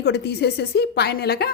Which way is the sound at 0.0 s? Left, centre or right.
Left.